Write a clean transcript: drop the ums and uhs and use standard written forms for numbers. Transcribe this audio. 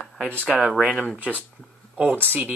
I just got a random just old CD.